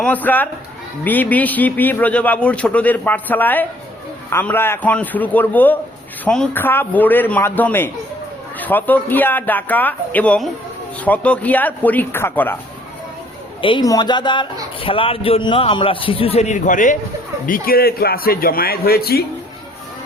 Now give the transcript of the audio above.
নমস্কার, বিবিসিপি ব্রজবাবুর ছোটদের পাঠশালায় আমরা এখন শুরু করব সংখ্যা বোর্ডের মাধ্যমে শতকিয়া ডাকা এবং শতকিয়ার পরীক্ষা করা। এই মজাদার খেলার জন্য আমরা শিশু শ্রেণীর ঘরে বিকেলের ক্লাসে জমায়েত হয়েছি।